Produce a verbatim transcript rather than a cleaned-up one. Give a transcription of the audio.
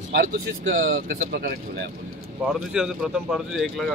पारितोषिक क- कसं प्रकारे ठेवलंय आपण? पारितोषिक आमचं प्रथम पारितोषिक एक लाख.